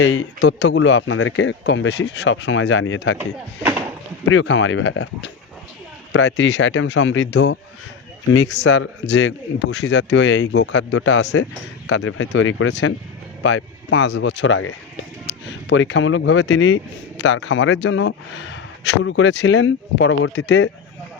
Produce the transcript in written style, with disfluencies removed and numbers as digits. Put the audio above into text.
এই তথ্যগুলো আপনাদেরকে কম বেশি সবসময় জানিয়ে থাকি। প্রিয় খামারি ভাইরা, প্রায় 30 আইটেম সমৃদ্ধ মিক্সার যে ভুসি জাতীয় এই গোখাদ্যটা আছে, কাদের ভাই তৈরি করেছেন প্রায় 5 বছর আগে। পরীক্ষামূলকভাবে তিনি তার খামারের জন্য শুরু করেছিলেন, পরবর্তীতে।